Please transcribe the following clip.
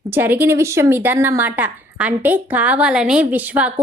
జరిగిన విషయం ఇదన్నమాట. అంటే కావాలనే విశ్వాకు.